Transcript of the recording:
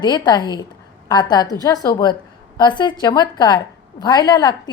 देत आहेत. आता तुझ्यासोबत असे चमत्कार व्हायला लागतील.